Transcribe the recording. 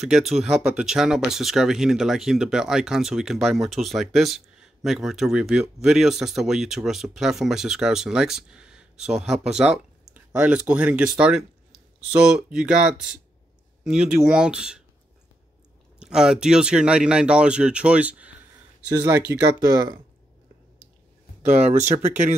Forget to help out the channel by subscribing, hitting the like, hitting the bell icon so we can buy more tools like this, make more tool review videos. That's the way YouTube runs the platform, by subscribers and likes. So help us out. All right, let's go ahead and get started. So you got new DeWalt deals here, $99, your choice. Seems like you got the reciprocating.